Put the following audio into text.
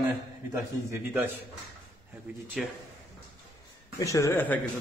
Widać, nic nie widać. Jak widzicie. Myślę, że efekt jest.